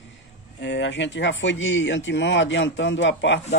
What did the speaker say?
A gente já foi de antemão adiantando a parte da